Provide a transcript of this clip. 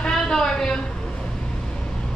Doorview.